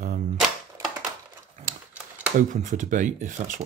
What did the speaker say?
Open for debate if that's what